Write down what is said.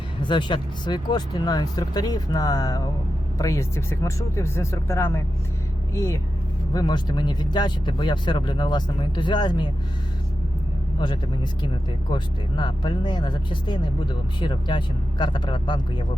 Заощадити свої кошти на інструкторів, на проїзд цих всіх маршрутів з інструкторами. І ви можете мені віддячити, бо я все роблю на власному ентузіазмі. Можете мені скинути кошти на пальне, на запчастини, буду вам щиро вдячен. Карта Приватбанку є в